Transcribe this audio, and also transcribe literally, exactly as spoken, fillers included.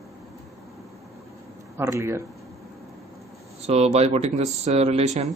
earlier. So by putting this uh, relation.